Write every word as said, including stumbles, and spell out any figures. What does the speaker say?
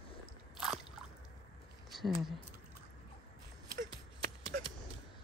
சரி.